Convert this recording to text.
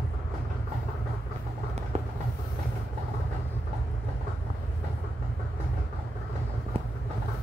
(no speech)